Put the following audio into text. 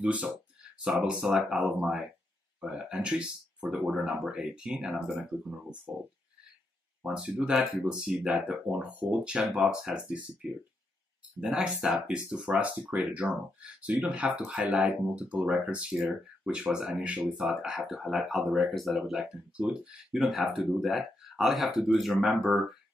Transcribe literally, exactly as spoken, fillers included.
Do so. So I will select all of my uh, entries for the order number eighteen, and I'm gonna click on remove hold. Once you do that, you will see that the on hold checkbox has disappeared. The next step is to for us to create a journal. So you don't have to highlight multiple records here, which was I initially thought I have to highlight all the records that I would like to include. You don't have to do that. All you have to do is remember